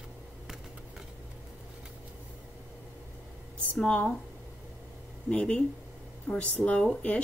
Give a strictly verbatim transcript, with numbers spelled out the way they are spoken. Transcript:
Small, maybe, or slow-ish.